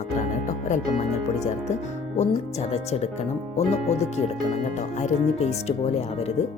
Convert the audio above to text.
മാത്രമാണ് കേട്ടോ. ഒരല്പം മഞ്ഞൾപ്പൊടി ചേർത്ത് ഒന്ന് ചതച്ചെടുക്കണം, ഒന്ന് ഒതുക്കിയെടുക്കണം കേട്ടോ. അരിഞ്ഞ് പേസ്റ്റ് പോലെ ആവരുത്.